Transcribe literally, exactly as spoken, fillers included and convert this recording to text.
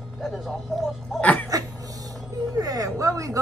That is a horse off. He said, where we